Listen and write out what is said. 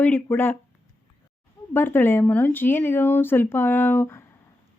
ರೋಹಿಣಿ ಕೂಡ ಬರ್ತಾಳೆ. ಮನೋಜ್, ಏನಿದು ಸ್ವಲ್ಪ.